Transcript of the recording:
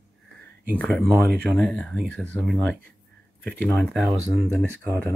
Incorrect mileage on it. I think it says something like 59,000, and this car don't